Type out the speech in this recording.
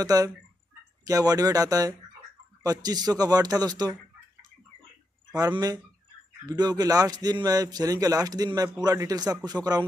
होता है, क्या बॉडी वेट आता है। 2500 का बर्ड था दोस्तों फार्म में। वीडियो के लास्ट दिन मैं सेलिंग के लास्ट दिन मैं पूरा डिटेल से आपको शो कराऊंगा।